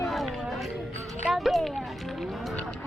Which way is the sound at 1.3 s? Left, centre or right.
Centre.